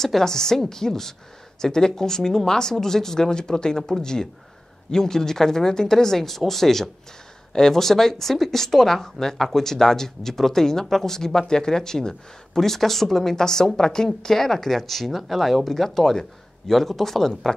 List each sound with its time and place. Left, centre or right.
0.0 s speech: centre